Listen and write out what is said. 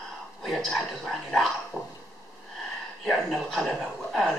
ويتحدث عن العقل، لأن القلم هو آلة.